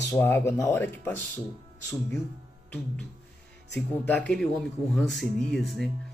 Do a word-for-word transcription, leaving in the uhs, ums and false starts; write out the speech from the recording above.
Passou a água, na hora que passou, sumiu tudo. Sem contar aquele homem com hanseníase, né?